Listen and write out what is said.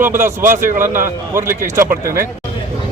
ಹಬ್ಬದ ಶುಭಾಶಯಗಳನ್ನು ಕೋರಲಿಕ್ಕೆ ಇಷ್ಟಪಡ್ತೇನೆ.